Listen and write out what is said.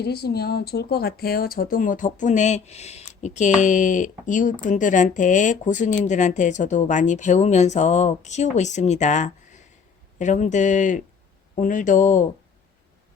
기르시면 좋을 것 같아요. 저도 뭐 덕분에 이렇게 이웃분들한테 고수님들한테 저도 많이 배우면서 키우고 있습니다. 여러분들 오늘도.